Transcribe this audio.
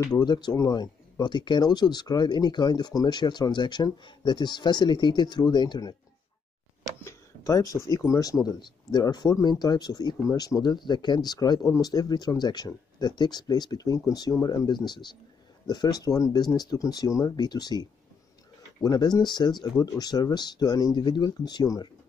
Products online, but it can also describe any kind of commercial transaction that is facilitated through the internet. Types of e-commerce models. There are four main types of e-commerce models that can describe almost every transaction that takes place between consumer and businesses. The first one, business to consumer, B2C. When a business sells a good or service to an individual consumer.